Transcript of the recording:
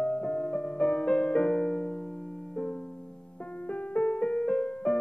(no speech)